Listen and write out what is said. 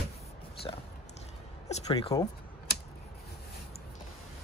So that's pretty cool.